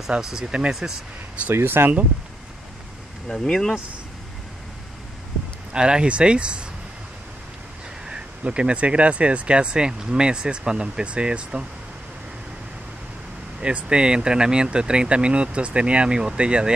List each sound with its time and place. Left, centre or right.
0.1 s speech: centre
1.5 s speech: right
3.3 s speech: centre
5.7 s speech: centre
8.1 s speech: right
13.6 s speech: centre